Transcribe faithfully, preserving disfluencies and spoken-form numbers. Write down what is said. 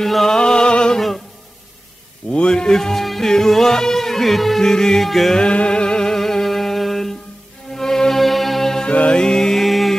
العرب وقفت وقفة رجال في.